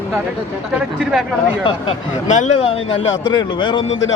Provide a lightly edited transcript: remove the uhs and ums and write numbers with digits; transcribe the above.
നല്ലതാണ്, നല്ല, അത്രേ ഉള്ളൂ. വേറെ ഒന്നും.